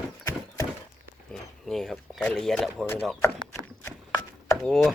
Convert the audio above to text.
นี่ครับใกล้ละเอียดแล้วพ่อพี่น้อง โอ้